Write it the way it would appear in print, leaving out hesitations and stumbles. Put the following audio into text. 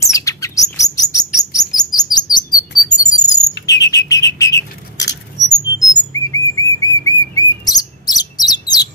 (no speech)